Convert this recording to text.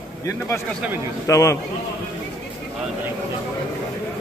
Birini başkasına veriyorsun. Tamam.